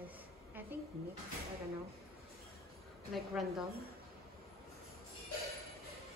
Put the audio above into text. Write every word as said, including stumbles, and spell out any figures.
I think mix, I don't know. Like random.